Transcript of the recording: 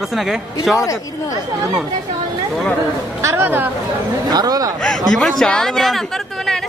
ഡ്രസ്സിനൊക്കെ ഷോളൊക്കെ 200. 60. ഇവിടെ ഷാള്. അപ്പുറത്തൂനാണ്.